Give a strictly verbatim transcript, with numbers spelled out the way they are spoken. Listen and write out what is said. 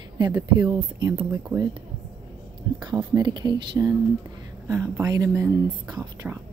They have the pills and the liquid. Cough medication, uh, vitamins, cough drops.